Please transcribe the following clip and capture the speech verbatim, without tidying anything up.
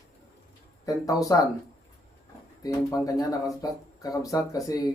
ten thousand. Ito yung pang kanya nakakabsat, kakabsat kasi.